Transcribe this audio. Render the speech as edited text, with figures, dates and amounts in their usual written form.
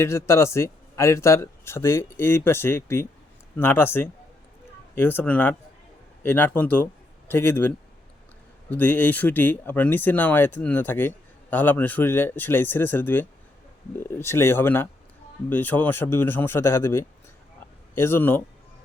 আইলেটের তার আছে, আইলেটের তার সাথে এই পাশে একটি নাট আছে, এই হচ্ছে আপনার নাট। এই নাট পর্যন্ত ঠেকিয়ে দিবেন। যদি এই সুইটি আপনার নিচে নামায় থাকে তাহলে আপনার শরীরে সেলাই ছেড়ে ছেড়ে দেবে, সেলাই হবে না, সমস্যা, বিভিন্ন সমস্যা দেখা দেবে। এজন্য।